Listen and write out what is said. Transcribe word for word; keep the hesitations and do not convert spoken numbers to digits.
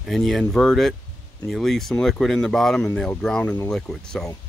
And you invert it and you leave some liquid in the bottom and they'll drown in the liquid. So.